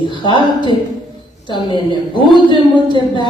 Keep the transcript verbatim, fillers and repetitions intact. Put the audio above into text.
Хати, та ми не будемо тебе.